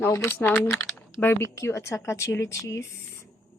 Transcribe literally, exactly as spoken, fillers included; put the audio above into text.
Naubos na ang barbecue at saka chili cheese.